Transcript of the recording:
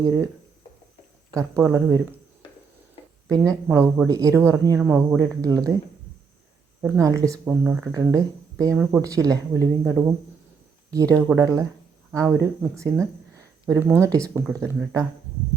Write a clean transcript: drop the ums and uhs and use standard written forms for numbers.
ഒരു കറുപ്പ് കളർ വരും. പിന്നെ മുളക് പൊടി, എരിവ് കുറഞ്ഞ മുളക് പൊടി ഇട്ടിട്ടുള്ളത് ഒരു 4 ടീസ്പൂൺ ഇട്ടിട്ടുണ്ട്. പിന്നെ നമ്മൾ പൊടിച്ചില്ലേ ഉലുവയും കടുകും ജീരകവും കൂടെ ഉള്ള ആ ഒരു മിക്സിയിൽ നിന്ന് ഒരു 3 ടീസ്പൂൺ കൊടുത്തിട്ടുണ്ട് കേട്ടോ.